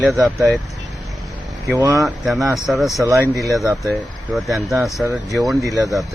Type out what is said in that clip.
जात आहेत किंवा त्यांना असणारं सलाईन दिलं जात आहे किंवा त्यांना असणारं जेवण दिलं जात.